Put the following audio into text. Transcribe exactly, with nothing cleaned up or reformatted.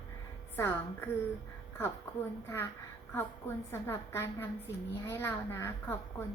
สองคือขอบคุณค่ะ ขอบคุณสำหรับการทำสิ่งนี้ให้เรานะ ขอบคุณ